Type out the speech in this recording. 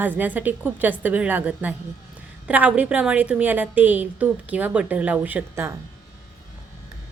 भाजण्यासाठी खूप जास्त वेळ लागत नाही. तर आवडीप्रमाणे तुम्ही याला तेल, तूप किंवा बटर लावू शकता.